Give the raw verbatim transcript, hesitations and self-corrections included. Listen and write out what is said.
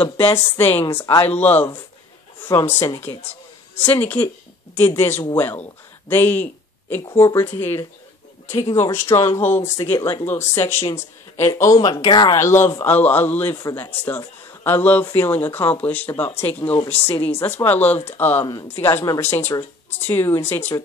The best things I love from Syndicate. Syndicate did this well. They incorporated taking over strongholds to get like little sections, and oh my god, I love, I, I live for that stuff. I love feeling accomplished about taking over cities. That's why I loved, um, if you guys remember Saints Row two and Saints Row